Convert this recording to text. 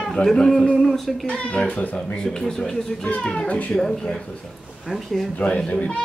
Dry, No, it's okay, it's okay. Dry first, make it It's okay, it's okay, it's okay. Just take the tissue I'm here, I'm here. dry first. I'm here. Dry and then we.